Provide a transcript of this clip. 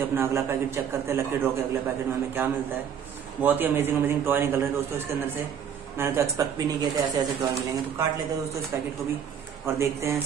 अपना अगला packet check करते हैं, लकी ड्रॉ के अगले पैकेट में हमें क्या मिलता है। बहुत ही amazing amazing toy निकल रहे हैं दोस्तों इसके अंदर से। मैंने तो एक्सपेक्ट भी नहीं किए थे ऐसे ऐसे टॉय मिलेंगे। तो काट लेते हैं दोस्तों इस पैकेट को भी और देखते हैं।